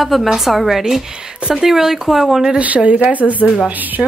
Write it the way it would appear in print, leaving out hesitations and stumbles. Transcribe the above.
Have a mess already. Something really cool I wanted to show you guys is the restroom.